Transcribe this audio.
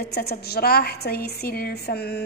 تتجرح، تيسيل الفم.